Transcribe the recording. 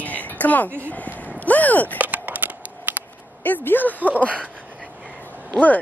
Come on. Look. It's beautiful. Look.